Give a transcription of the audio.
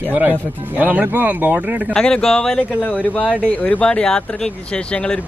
നമ്മളിപ്പോ ബോർഡർ എടുക്കാം. അങ്ങനെ ഗോവയിലേക്കുള്ള ഒരുപാട് ഒരുപാട് യാത്രകൾക്ക് ശേഷം ഞങ്ങളൊരു